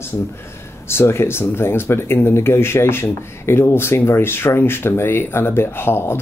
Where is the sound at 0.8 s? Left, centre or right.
Left.